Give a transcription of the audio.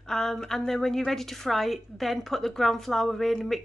And then when you're ready to fry, then put the gram flour in, mix.